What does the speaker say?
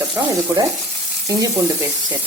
அப்புறம் இது கூட இஞ்சி பூண்டு பேஸ்ட்.